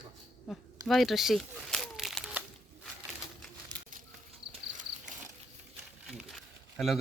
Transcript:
വാ ഋഷി. ഹലോ.